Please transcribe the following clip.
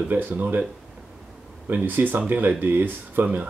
The vets to know that when you see something like this, firm and